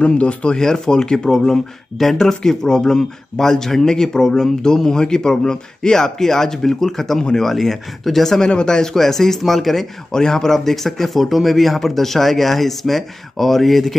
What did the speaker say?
दोस्तों, hair fall की problem, dandruff की प्रॉब्लम, बाल झड़ने की प्रॉब्लम, दो मुँह की प्रॉब्लम, ये आपकी आज बिल्कुल ख़त्म होने वाली है। तो जैसा मैंने बताया इसको ऐसे ही इस्तेमाल करें। और यहाँ पर आप देख सकते हैं फ़ोटो में भी यहाँ पर दर्शाया गया है इसमें। और ये देखिए।